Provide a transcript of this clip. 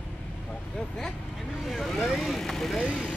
Oke. Boleh, boleh.